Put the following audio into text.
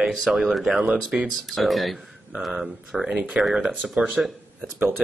Cellular download speeds. So, okay. For any carrier that supports it, it's built